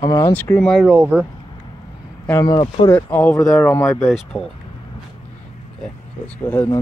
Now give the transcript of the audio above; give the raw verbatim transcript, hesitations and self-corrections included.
I'm gonna unscrew my rover and I'm gonna put it over there on my base pole. Okay, so let's go ahead and